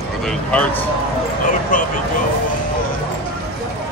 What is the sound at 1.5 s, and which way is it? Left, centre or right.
Speech, left.